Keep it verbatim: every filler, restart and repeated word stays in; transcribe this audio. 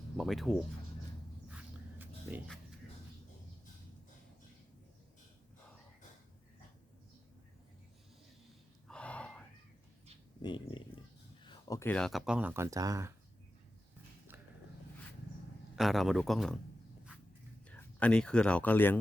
บอกไม่ถูก นี่ นี่นี่นี่ โอเคเดี๋ยวกลับกล้องหลังก่อนจ้า อ่ะเรามาดูกล้องหลัง อันนี้คือเราก็เลี้ยง